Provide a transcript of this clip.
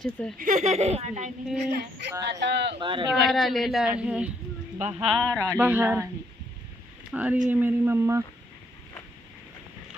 बाहेर आलेला आहे. बहार आलेला बहार. आहे. और ये मेरी मम्मा.